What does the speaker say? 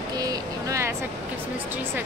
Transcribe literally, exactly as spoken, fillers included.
कि you know ऐसा Christmas tree.